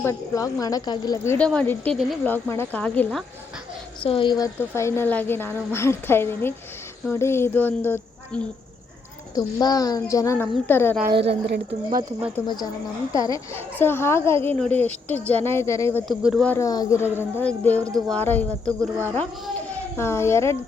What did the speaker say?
But vlog ಮಾಡೋಕ್ಕಾಗಿಲ್ಲ. Video ಮಾಡಿ ಇಟ್ಟಿದ್ದೀನಿ, ವ್ಲಾಗ್ ಮಾಡೋಕ್ಕಾಗಿಲ್ಲ. ಸೊ ಇವತ್ತು ಫೈನಲಾಗಿ ನಾನು ಮಾಡ್ತಾಯಿದ್ದೀನಿ ನೋಡಿ. ಇದೊಂದು ತುಂಬ ಜನ ನಂಬ್ತಾರೆ ರಾಯರಂದ್ರೆ, ತುಂಬ ತುಂಬ ತುಂಬ ಜನ ನಂಬ್ತಾರೆ. ಸೊ ಹಾಗಾಗಿ ನೋಡಿ ಎಷ್ಟು ಜನ ಇದ್ದಾರೆ. ಇವತ್ತು ಗುರುವಾರ ಆಗಿರೋದ್ರಿಂದ, ದೇವ್ರದ್ದು ವಾರ ಇವತ್ತು ಗುರುವಾರ. ಎರಡು.